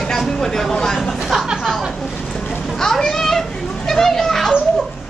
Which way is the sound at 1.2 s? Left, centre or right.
Centre.